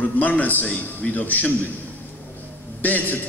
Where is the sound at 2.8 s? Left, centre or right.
Left.